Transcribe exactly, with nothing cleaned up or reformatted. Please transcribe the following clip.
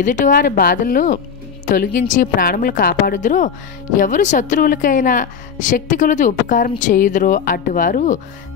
ఎదుటివారి బాధలను తొలగించి ప్రాణములు కాపాడుదురో, ఎవరు శత్రువులకైనా శక్తి కొలది ఉపకారం చేయుదురో అటువారు.